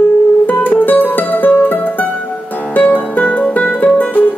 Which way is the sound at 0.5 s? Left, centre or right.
Left.